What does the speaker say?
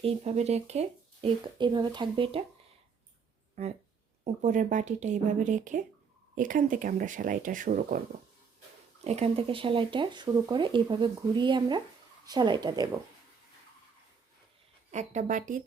এইভাবে রেখে এইভাবে থাকবে এটা, আর উপরের বাটিটা এইভাবে রেখে এখান থেকে আমরা সেলাইটা শুরু করব। এখান থেকে সেলাইটা শুরু করে এইভাবে ঘুরিয়ে আমরা সেলাইটা দেব। একটা বাটি।